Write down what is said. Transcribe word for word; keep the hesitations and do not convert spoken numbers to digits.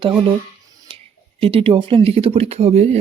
তা হলো, এটি একটি অফলাইন লিখিত পরীক্ষা হবে।